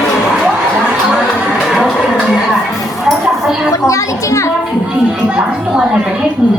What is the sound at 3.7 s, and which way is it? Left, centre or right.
Speech, left.